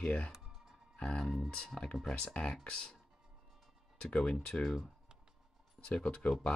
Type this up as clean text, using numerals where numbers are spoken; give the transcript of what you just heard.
Here, and I can press X to go into, circle to go back.